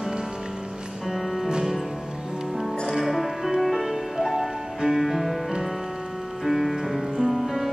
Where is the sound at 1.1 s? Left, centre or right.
Centre.